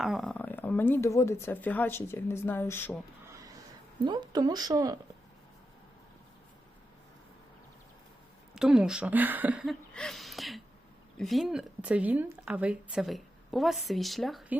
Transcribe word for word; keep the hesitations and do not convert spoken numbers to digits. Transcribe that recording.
А мені доводиться фігачити, як не знаю що. Ну, тому що. Тому що він – це він, а ви – це ви. У вас свій шлях, він.